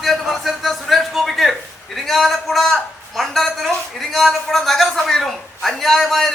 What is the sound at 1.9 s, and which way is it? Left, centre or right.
A woman's voice, centre.